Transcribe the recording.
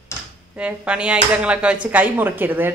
പണിയായുധങ്ങളൊക്കെ വെച്ച് കൈ മുറിക്കരുത്.